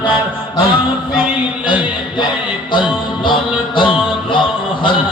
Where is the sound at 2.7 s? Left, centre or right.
Left.